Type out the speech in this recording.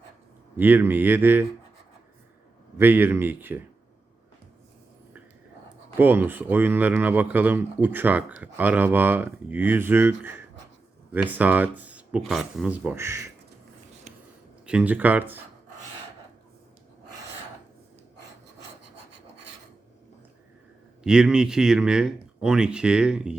27 ve 22. Bonus oyunlarına bakalım. Uçak, araba, yüzük ve saat. Bu kartımız boş. İkinci kart. 22, 20, 12,